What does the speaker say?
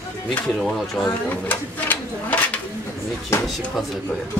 미키를 워낙 좋아하기 때문에 미키 식판 살 거예요.